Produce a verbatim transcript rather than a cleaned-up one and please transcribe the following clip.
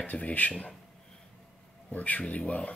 Activation works really well.